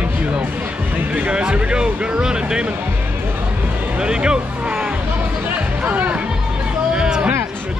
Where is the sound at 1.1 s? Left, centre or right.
Right.